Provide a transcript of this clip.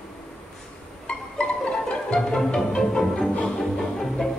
(no speech)